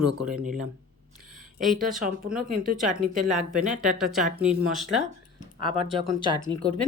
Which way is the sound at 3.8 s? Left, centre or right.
Centre.